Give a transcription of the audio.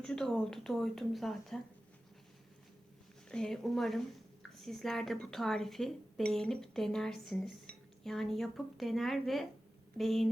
Da oldu, doydum zaten. Umarım sizler de bu tarifi beğenip denersiniz. Yani yapıp dener ve beğenirsiniz.